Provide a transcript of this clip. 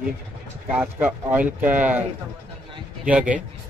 ये कांच का ऑयल का जग है।